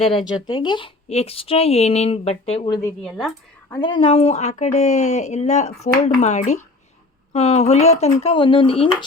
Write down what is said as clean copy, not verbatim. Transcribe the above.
ಇದರ ಜೊತೆಗೆ ಎಕ್ಸ್ಟ್ರಾ ಏನೇನು ಬಟ್ಟೆ ಉಳಿದಿದೆಯಲ್ಲ, ಅಂದರೆ ನಾವು ಆ ಕಡೆ ಎಲ್ಲ ಫೋಲ್ಡ್ ಮಾಡಿ ಹೊಲಿಯೋ ತನಕ ಒಂದೊಂದು ಇಂಚ್.